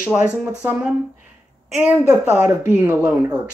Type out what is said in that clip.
Socializing with someone, and the thought of being alone irks.